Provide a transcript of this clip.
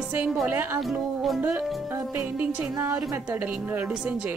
Design പോലെ ആ glue കൊണ്ട് പെയിൻറ്റിങ് ചെയ്യുന്ന ആ ഒരു മെത്തേഡിൽ ഡിസൈൻ ചെയ്യും.